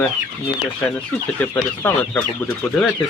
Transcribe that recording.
Ніби ще несуться, чи перестали, треба буде подивитись.